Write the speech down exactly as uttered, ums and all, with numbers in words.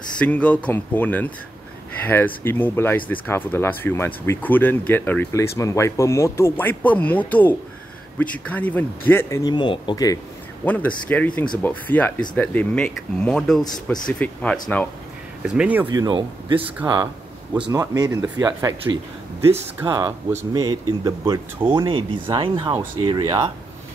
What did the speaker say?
Single component has immobilized this car for the last few months. We couldn't get a replacement wiper motor, wiper motor, which you can't even get anymore. Okay, one of the scary things about Fiat is that they make model specific parts. Now, as many of you know, this car was not made in the Fiat factory. This car was made in the Bertone design house area.